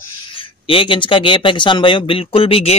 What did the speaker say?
1 inch का gap है किसान भाइयों, बिल्कुल भी गैप।